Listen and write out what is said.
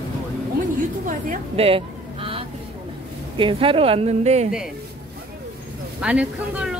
어머니 유튜브 하세요? 네. 아, 그러시구나. 이렇게 사러 왔는데. 네. 마늘 큰 걸로.